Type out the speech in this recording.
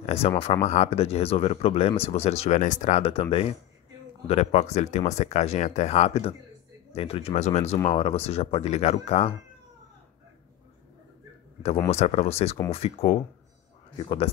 Essa é uma forma rápida de resolver o problema, se você estiver na estrada também. O Durepox ele tem uma secagem até rápida. Dentro de mais ou menos uma hora você já pode ligar o carro. Então vou mostrar para vocês como ficou. Ficou dessa